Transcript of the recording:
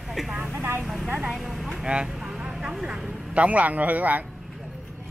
Bàn ở đây mình ở đây luôn á. À. Trống lần rồi các bạn.